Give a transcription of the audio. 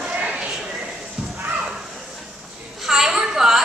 Hi, we're Guac.